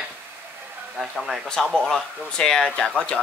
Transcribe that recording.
Đây, trong này có 6 bộ thôi, trong xe chả có chở.